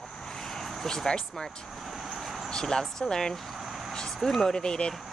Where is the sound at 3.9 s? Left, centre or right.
Centre.